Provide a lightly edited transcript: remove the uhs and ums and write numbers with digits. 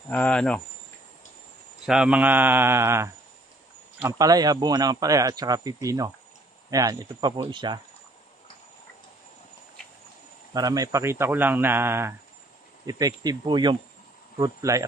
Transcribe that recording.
Sa mga ampalaya, bunga ng ampalaya at saka pipino. Ayan, ito pa po isa. Para maipakita ko lang na effective po yung fruit fly.